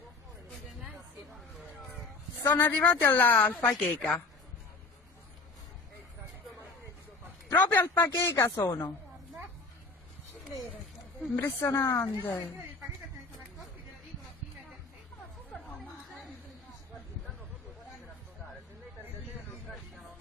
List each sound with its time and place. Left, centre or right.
2.5 s speech: left
3.5 s a woman's voice: centre
7.5 s a sound: left
8.1 s speech: left
11.4 s a woman's voice: left
12.0 s speech: left